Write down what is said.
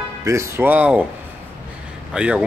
Pessoal, aí algumas